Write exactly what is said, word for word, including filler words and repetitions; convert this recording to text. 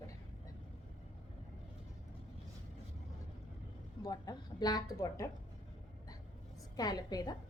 Bottom black bottom, scallop ചെയ്ത.